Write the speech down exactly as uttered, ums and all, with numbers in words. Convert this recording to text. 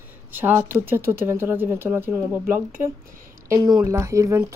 Ciao a tutti e a tutte, bentornati e bentornati in un nuovo vlog. E nulla, il ventuno.